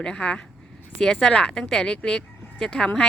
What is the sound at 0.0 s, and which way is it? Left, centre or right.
Speech, centre.